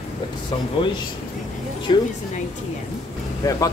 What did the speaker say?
São dois. Two. Is an ATM. É, 4.